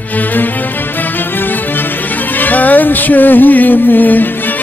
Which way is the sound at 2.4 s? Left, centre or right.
Left.